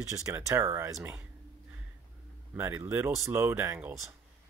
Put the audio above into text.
He's just going to terrorize me. Matty little slow dangles.